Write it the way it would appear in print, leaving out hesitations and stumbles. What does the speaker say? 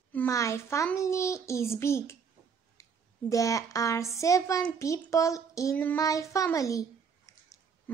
My family is big. There are 7 people in my family.